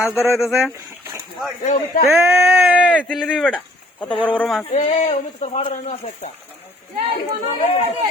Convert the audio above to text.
মাছ ধরা হইতেছে। এই চিল্লি দিবি বেটা, কত বড় বড় মাছ।